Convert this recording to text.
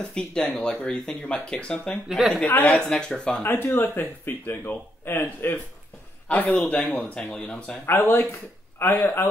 The feet dangle, like where you think you might kick something. I think it adds an extra fun. I do like the feet dangle, and if I like a little dangle in the tangle, you know what I'm saying? I like.